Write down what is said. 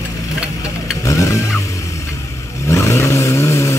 (no speech)